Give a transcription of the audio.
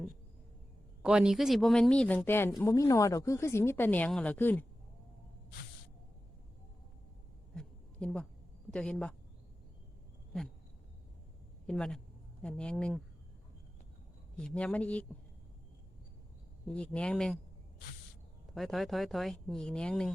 ก่อนนี้คือสิบ่แม่นมีตั้งแต่บ่มีหน่อดอก คือสิมีแต่แหนงนั่นล่ะคือนี่ เห็นบ่ เจ้าเห็นบ่ นั่น เห็นบ่นั่น นั่นแหนงหนึ่ง นี่ ยับมานี่อีก นี่อีกแหนงหนึ่ง ถอย ถอย ถอย ถอย นี่อีกแหนงหนึ่ง